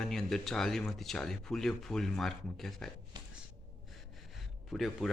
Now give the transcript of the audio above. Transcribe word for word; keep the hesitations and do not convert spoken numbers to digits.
ની અંદર ચાલીમાંથી ચાલી ફૂલે ફૂલ માર્ક મૂક્યા સાહેબ, પૂરેપૂરા.